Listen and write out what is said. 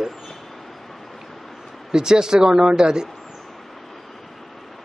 నిశ్చేష్టగా ఉండడం అంటే అది.